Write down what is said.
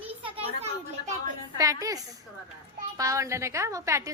मी सकाळी सांगितले patties. Patties पाव आणलं नाही का मग पॅटीस.